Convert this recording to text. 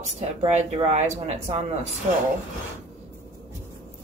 To bread to rise when it's on the stove.